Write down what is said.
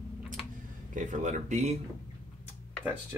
Okay, for letter B, that's